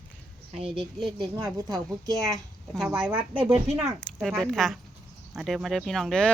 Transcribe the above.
ให้เด็กเล็กเด็กน้อยผู้เฒ่าผู้แก่ไปถวายวัดได้เบิดพี่น้อง ได้เบิดค่ะ มาเด้อ มาเด้อพี่น้องเด้อ